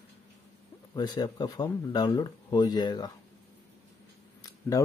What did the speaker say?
वैसे आपका form download हो जाएगा।